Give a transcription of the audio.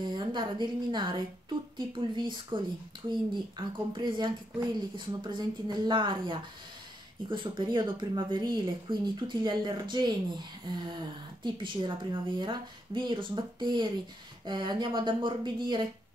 Andare ad eliminare tutti i pulviscoli, quindi compresi anche quelli che sono presenti nell'aria in questo periodo primaverile, quindi tutti gli allergeni tipici della primavera, virus, batteri, andiamo ad ammorbidire.